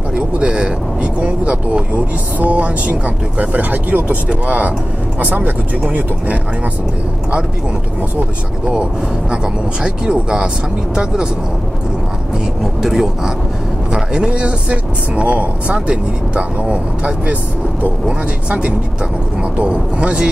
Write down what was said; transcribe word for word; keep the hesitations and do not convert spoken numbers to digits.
ぱりオフで、リーコンオフだとより一層安心感というか、やっぱり排気量としては、まあ、さんびゃくじゅうごニュートンね、ありますんで、アールピーごの時もそうでしたけど、なんかもう排気量がさんリッタークラスの車に乗ってるような、だからエヌエスエックスのさんてんにリッターのタイプ S と同じ、さんてんにリッターの車と同じ。